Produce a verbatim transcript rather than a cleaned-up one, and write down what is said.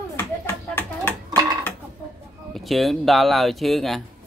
ជើងដល់ហើយជើងអា។